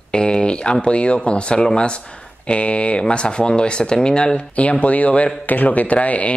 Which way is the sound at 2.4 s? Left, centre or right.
Left.